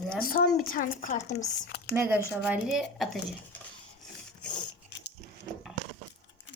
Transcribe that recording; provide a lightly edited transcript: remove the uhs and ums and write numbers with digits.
Son bir tane kartımız. Mega şövalye atıcı.